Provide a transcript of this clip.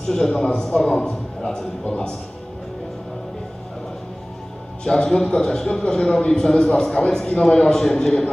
Przyszedł do nas z Orląt Radzyń Podlaski. Ciaśniutko, ciaśniutko się robi. Przemysław Skałecki, numer 8, 19.